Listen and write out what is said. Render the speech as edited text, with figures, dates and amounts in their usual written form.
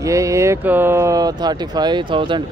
ये एक 35,000।